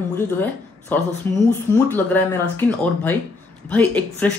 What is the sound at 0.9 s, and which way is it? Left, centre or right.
Speech, centre.